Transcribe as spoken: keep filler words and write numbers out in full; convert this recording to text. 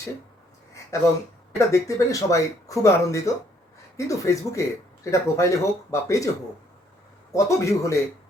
এবং এটা দেখতে পেরে সবাই খুব আনন্দিত। কিন্তু ফেসবুকে সেটা প্রোফাইলে হোক বা পেজে হোক, কত ভিউ হলে।